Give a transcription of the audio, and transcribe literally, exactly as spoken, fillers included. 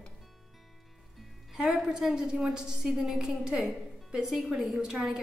Herod pretended he wanted to see the new king too, but secretly he was trying to get